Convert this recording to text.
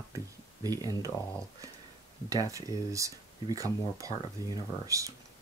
The end all. Death is you become more part of the universe.